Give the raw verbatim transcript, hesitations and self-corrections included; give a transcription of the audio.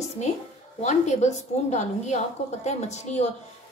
इसमें one table spoon डालूंगी। आपको पता है मछली और।